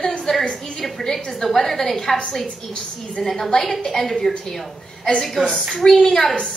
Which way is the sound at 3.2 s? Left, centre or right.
Centre.